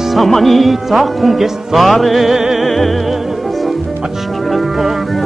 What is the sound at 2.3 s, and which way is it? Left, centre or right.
Music, centre.